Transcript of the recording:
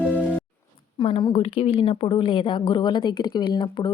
మనం గుడికి వెళ్ళినప్పుడు లేదా గురువుల దగ్గరికి వెళ్ళినప్పుడు.